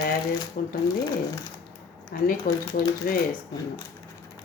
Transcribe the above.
తయారు చేసుకుంటుంది. అన్నీ కొంచెం కొంచెమే వేసుకుందాం.